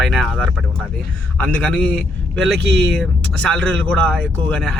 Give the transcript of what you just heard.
పైన ఆధారపడి ఉండాలి. అందుకని వీళ్ళకి శాలరీలు కూడా ఎక్కువగానే.